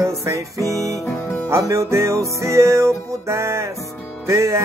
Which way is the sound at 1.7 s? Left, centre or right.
Right.